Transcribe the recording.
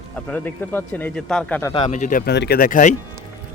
আপনারা দেখতে পাচ্ছেন এই যে তার কাটাটা আমি যদি আপনাদেরকে দেখাই।